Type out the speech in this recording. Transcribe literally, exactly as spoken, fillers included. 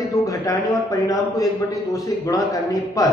दो घटाने और परिणाम को एक बटे दो से गुणा करने पर।